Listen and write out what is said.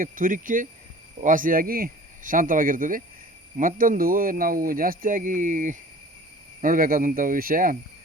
ತುರಿಕೆ ವಾಸಿಯಾಗಿ ಶಾಂತವಾಗಿರ್ತದೆ. ಮತ್ತೊಂದು ನಾವು ಜಾಸ್ತಿಯಾಗಿ ನೋಡಬೇಕಾದಂಥ ವಿಷಯ.